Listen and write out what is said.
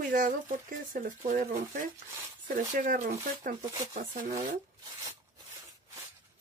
Cuidado porque se les puede romper. Se les llega a romper, tampoco pasa nada.